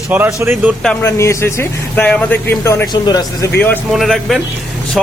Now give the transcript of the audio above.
সরাসরি দুধটা আমরা নিয়ে এসেছি, তাই আমাদের ক্রিমটা অনেক সুন্দর আসতেছে। ভিউয়ার্স মনে রাখবেন।